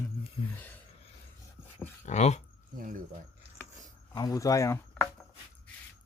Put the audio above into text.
เอา ยังเหลือไป เอาผู้ซอยเอา